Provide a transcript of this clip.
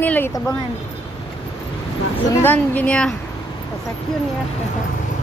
Nila gitabangan. Sundan yun niya. Pasakyon niya.